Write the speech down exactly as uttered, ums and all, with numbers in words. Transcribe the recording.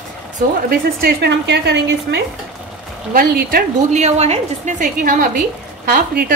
सो, अब इस स्टेज पे हम क्या करेंगे, इसमें वन लीटर दूध लिया हुआ है जिसमें से कि हम अभी हाफ लीटर।